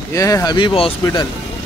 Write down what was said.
यह है हबीब हॉस्पिटल।